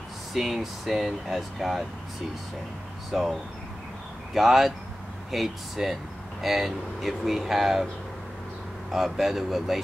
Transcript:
Seeing sin as God sees sin. So God hates sin, and if we have a better relationship